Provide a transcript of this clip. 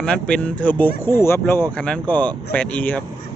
นั้นเป็นเทอร์โบคู่ครับ แล้วก็คันนั้นก็ 8E ครับ